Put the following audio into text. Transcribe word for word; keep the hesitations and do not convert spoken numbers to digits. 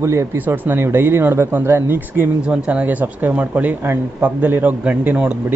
ಎಪಿಸೋಡ್ಸ್ನ ನೀವು ಡೈಲಿ ನೋಡಬೇಕು ಅಂದರೆ ನಿಕ್ಸ್ ಗೇಮಿಂಗ್ಸ್ ಒಂದು ಚಾನಲ್ಗೆ ಸಬ್ಸ್ಕ್ರೈಬ್ ಮಾಡ್ಕೊಳ್ಳಿ ಆ್ಯಂಡ್ ಪಕ್ಕದಲ್ಲಿರೋ ಗಂಟೆ ನೋಡಿದ್ಬಿಡಿ.